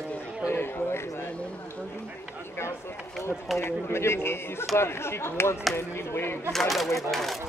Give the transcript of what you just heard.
Charlotte's Web, the animated version. That's Paul Lynde. You slap the cheek once, man, and you wave. You ride that wave all night.